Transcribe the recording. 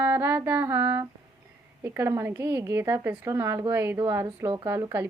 ఇక్కడ మనకి ఈ గీతా ప్రెస్లో 4, 5, 6 శ్లోకాలు కలిపి.